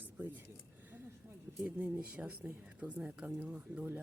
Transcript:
Спить. Бідний, нещасний, хто знає, яка в нього доля.